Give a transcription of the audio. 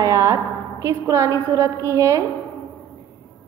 आयात किस कुरानी सूरत की हैं?